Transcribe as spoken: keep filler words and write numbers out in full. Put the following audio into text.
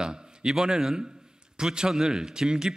이번에는 부천을 김기.